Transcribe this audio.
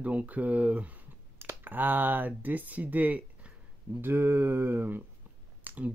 Donc a décidé de.